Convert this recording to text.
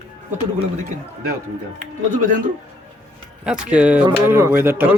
কতটুকু লাগবে দেখেন। দাও, তুমি দাও। নজরুল ভাই দেন তো। আজকে বাইরের ওয়েদারটা।